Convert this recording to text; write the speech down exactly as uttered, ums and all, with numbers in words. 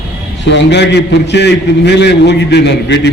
So ಹಂಗಾಗಿ ಪರಿಚಯ ಇದ್ದ ಮೇಲೆ ಹೋಗಿದ್ದೆ ನಾನು ಭೇಟಿ.